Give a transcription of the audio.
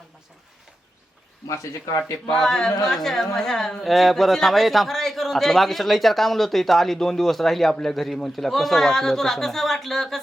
माशाचे काटे पाहून. ए बरं थांबा, ए थांब. फ्राय करून द्यायची. आपलं बागेश्वरला विचार काय म्हणलं होतं, इथं आली 2 दिवस राहिली आपल्या घरी, मग तिला कसं हो माय, अगं तुला वाटलं कसं नाही? कसं वाटलं कसं?